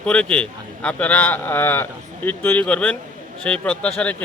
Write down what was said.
করে কি আপনারা ইট তৈরি করবেন সেই প্রত্যাশা রেখে।